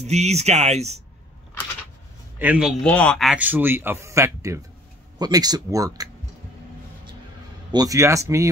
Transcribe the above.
These guys and the law actually effective? What makes it work? Well, if you ask me,